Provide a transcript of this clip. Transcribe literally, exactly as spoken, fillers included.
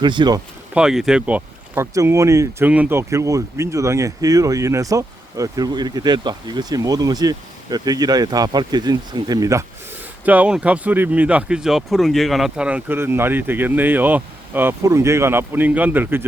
글씨로 파악이 됐고, 박정원이 정은도 결국 민주당의 회유로 인해서 어, 결국 이렇게 됐다. 이것이 모든 것이 백일하에 다 밝혀진 상태입니다. 자, 오늘 갑술입니다. 그죠? 푸른 개가 나타나는 그런 날이 되겠네요. 어, 푸른 개가 나쁜 인간들, 그죠?